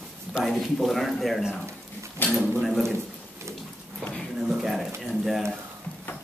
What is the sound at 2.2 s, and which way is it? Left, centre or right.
Speech, left.